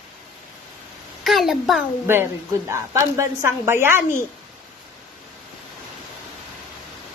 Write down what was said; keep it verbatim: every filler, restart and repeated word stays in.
Kalabaw. Very good ah. Pambansang bayani.